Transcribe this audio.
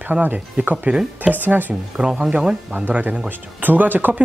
편하게 이 커피를 testing할 수 있는 그런 환경을 만들어야 되는 것이죠. 두 가지 커피.